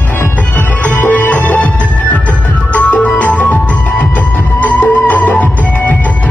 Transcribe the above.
(no speech)